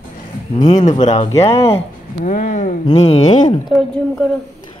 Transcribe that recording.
नींद पूरा हो गया है। नींद थोड़ा जूम करो।